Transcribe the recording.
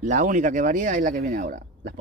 La única que varía es la que viene ahora. Las